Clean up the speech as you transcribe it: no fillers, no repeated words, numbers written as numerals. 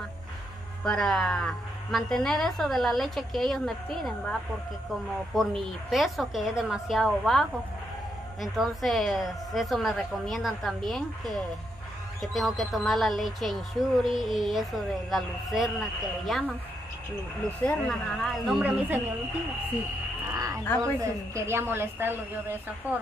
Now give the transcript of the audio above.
Para mantener eso de la leche que ellos me piden, ¿va? Porque como por mi peso que es demasiado bajo, entonces eso me recomiendan también que tengo que tomar la leche Ensure y eso de la lucerna que le llaman. Lucerna, ajá, el nombre a mí se me olvida. Sí. Ah, entonces pues, quería molestarlo yo de esa forma.